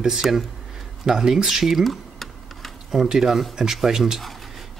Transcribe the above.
Bisschen nach links schieben und die dann entsprechend